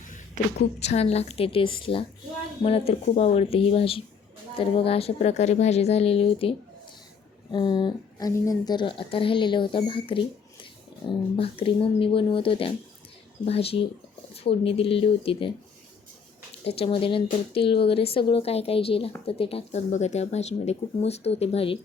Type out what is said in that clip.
तर खूप छान लागते टेस्टला, मला तर खूप आवडते ही भाजी. तर बघा अशा प्रकारे भाजी झालेली होती. आणि नंतर आता राहिलेल्या होत्या भाकरी. भाकरी मम्मी बनवत होत्या, भाजी फोडणी दिलेली होती ते त्याच्यामध्ये नंतर तीळ वगैरे सगळं काय काय जे लागतं ते टाकतात बघा त्या भाजीमध्ये. खूप मस्त होते भाजी.